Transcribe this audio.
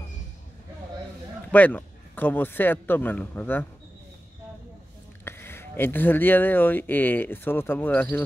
Bueno, como sea, tómenlo, ¿verdad? Entonces el día de hoy solo estamos haciendo.